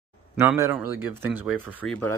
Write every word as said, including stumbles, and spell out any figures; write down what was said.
Normally I don't really give things away for free, but